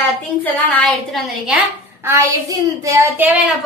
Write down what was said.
Things எல்லாம் நான் எடுத்துட்டு வந்திருக்கேன். எப்படி தேவையான.